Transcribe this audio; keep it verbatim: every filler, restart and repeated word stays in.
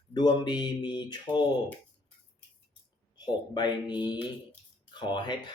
ดวงดีมีโชค หกใบนี้ ขอให้